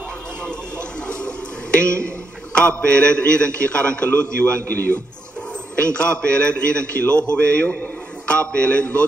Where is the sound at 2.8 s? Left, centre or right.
Left.